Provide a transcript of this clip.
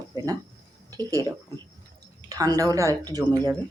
না, ঠিক এরকম। ঠান্ডা হলে আরেকটু জমে যাবে।